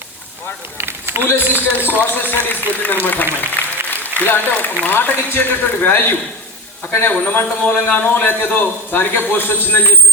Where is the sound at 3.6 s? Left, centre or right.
Left.